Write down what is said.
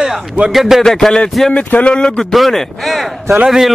Wagadeeda kaleetiyo mid kaloo la gudboone taladii.